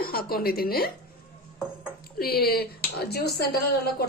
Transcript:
ಹಾಕೊಂಡಿದ್ದೀನಿ. ಈ ಜ್ಯೂಸ್ ಸೆಂಟರಲ್ಲೆಲ್ಲ.